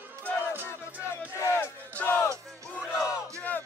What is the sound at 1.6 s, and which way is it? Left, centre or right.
Battle cry, left.